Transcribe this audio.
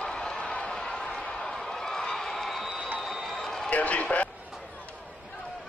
Kensey's pass.